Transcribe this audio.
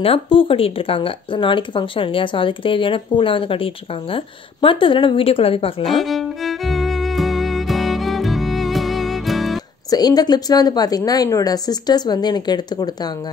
பூ கட்டிகிட்டு இருக்காங்க. ஸோ நாளைக்கு ஃபங்க்ஷன் இல்லையா, ஸோ அதுக்கு தேவையான பூலாம் வந்து கட்டிகிட்டு இருக்காங்க. மற்றதெல்லாம் நம்ம வீடியோக்குள்ளாவே பார்க்கலாம். ஸோ இந்த கிளிப்ஸ்லாம் வந்து பார்த்திங்கன்னா என்னோடய சிஸ்டர்ஸ் வந்து எனக்கு எடுத்து கொடுத்தாங்க.